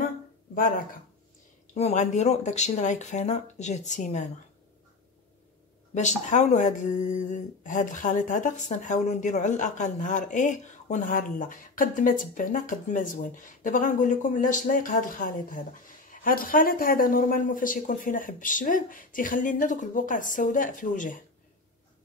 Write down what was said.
بركة. المهم غنديروا داكشي اللي غيكفينا جهد سيمانه. باش نحاولوا هاد الخليط هذا خصنا نحاولوا نديروا على الأقل نهار إيه ونهار لا، قد ما تبعنا قد ما زوين. دابا غنقول لكم لاش لايق هاد الخليط هذا. هاد الخليط هذا normalement فاش يكون فينا حب الشباب تيخلي لنا دوك البقع السوداء في الوجه.